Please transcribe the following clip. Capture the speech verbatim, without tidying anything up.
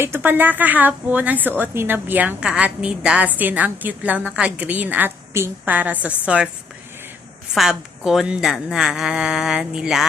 Ito pala kahapon ang suot ni na Bianca at ni Dustin. Ang cute lang, naka-green at pink para sa Surf Fabcon na, na nila.